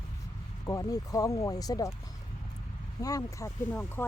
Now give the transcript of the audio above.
ก่อนนี้ของโงยซะดอก งามคักพี่น้องคอ